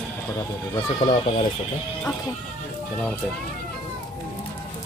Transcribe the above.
Apagate. Voy a hacer para apagar esto, ¿ok? Okay. Ya no vamos a.